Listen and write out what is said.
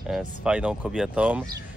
Z fajną kobietą.